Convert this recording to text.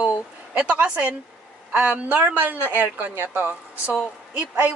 Ito kasi, normal na aircon niya to. So, if I